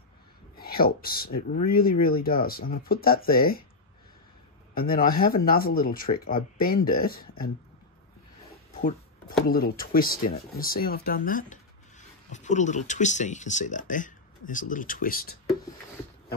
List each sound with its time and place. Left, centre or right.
0.6 s speech: left
4.7 s speech: left
9.5 s speech: left